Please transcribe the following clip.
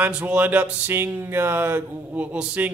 We'll end up seeing